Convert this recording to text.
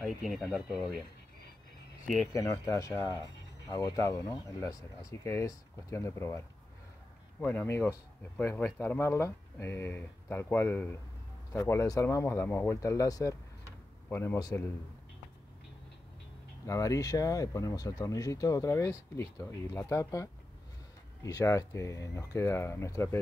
Ahí tiene que andar todo bien. Si es que no está ya agotado, ¿no?, el láser. Así que es cuestión de probar. Bueno, amigos, después resta armarla. Tal cual la desarmamos, damos vuelta al láser, ponemos la varilla, ponemos el tornillito otra vez, y listo. Y la tapa, y ya nos queda nuestra